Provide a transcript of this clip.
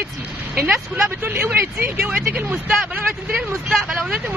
الناس كلها بتقول لي اوعي تيجي، اوعي تيجي المستقبل، اوعي تنزلي المستقبل، لو نزلت.